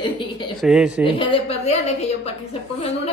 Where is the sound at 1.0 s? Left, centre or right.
Centre.